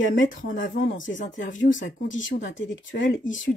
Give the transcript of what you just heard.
À mettre en avant dans ses interviews sa condition d'intellectuel issu.